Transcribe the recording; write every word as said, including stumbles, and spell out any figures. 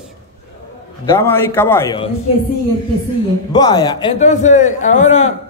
Damas y caballos. El que sigue, el que sigue. Vaya, entonces ahora.